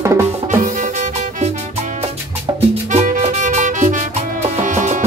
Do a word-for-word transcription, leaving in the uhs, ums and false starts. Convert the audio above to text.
(no speech)